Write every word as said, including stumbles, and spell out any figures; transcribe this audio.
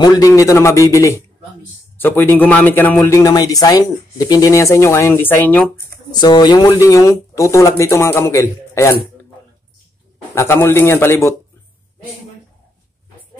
Molding nito na mabibili. So pwedeng gumamit ka ng molding na may design. Depende na yan sa inyo kung anong design nyo. So yung molding yung tutulak dito mga kamukil. Ayan. Nakamolding yan palibot.